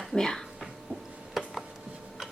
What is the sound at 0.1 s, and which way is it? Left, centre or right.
Speech, centre.